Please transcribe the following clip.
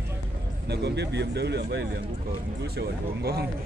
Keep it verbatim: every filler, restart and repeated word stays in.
Nakwambia B M W ambayo ilianguka angusha watu wa Ngong.